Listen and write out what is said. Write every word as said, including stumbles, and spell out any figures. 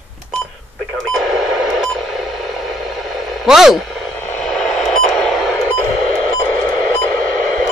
Becoming. Whoa!